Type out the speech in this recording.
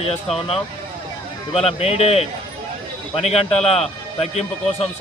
చేస్తూ ఉన్నాం. ఇవాళ మేడే పని గంటల తగ్గింపు కోసం.